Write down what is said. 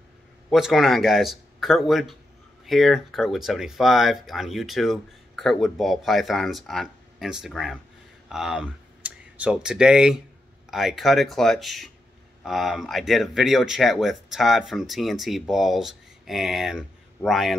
What's going on, guys? Kurtwood here, Kurtwood75 on YouTube, Kurtwood Ball Pythons on Instagram. So today I cut a clutch. I did a video chat with Todd from TNT Balls and Ryan.